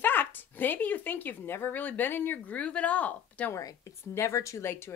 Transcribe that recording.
In fact, maybe you think you've never really been in your groove at all. But don't worry, it's never too late to